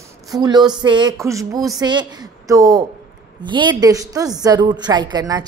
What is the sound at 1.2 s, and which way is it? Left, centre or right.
A woman's voice, centre.